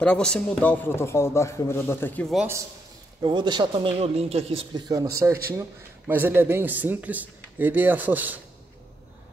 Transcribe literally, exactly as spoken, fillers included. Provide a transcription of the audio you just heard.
Para você mudar o protocolo da câmera da Tecvoz, eu vou deixar também o link aqui explicando certinho, mas ele é bem simples. Ele é essas.